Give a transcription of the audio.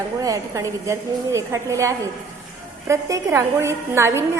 रांगोळ्या या ठिकाणी विद्यार्थिनींनी रेखाटलेल्या आहेत. प्रत्येक रांगोळीत नाविन्य.